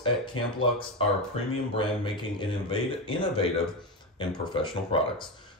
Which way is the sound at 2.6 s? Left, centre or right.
Centre.